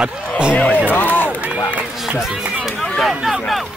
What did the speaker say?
Oh my God. Wow. Jesus.